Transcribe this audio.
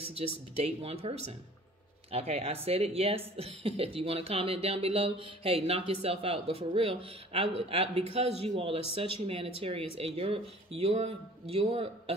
To just date one person. Okay, I said it, yes. If you want to comment down below, hey, knock yourself out. But for real, because you all are such humanitarians and your